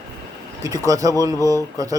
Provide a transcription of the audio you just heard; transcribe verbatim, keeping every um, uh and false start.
কিছু কথা বলবো, কথা।